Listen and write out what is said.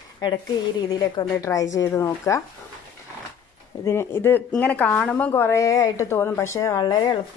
ഇടയ്ക്ക് ഈ രീതിയിലൊക്കെ ഒന്ന് ട്രൈ ചെയ്ത് നോക്കുക. ഇത് ഇങ്ങനെ കാണുമ്പം കുറേ ആയിട്ട് തോന്നും, പക്ഷേ വളരെ എളുപ്പം.